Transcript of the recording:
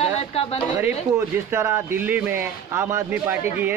गरीब को जिस तरह दिल्ली में आम आदमी पार्टी की।